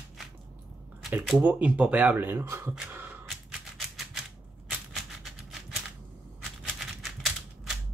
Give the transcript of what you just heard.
El cubo impopeable, ¿no?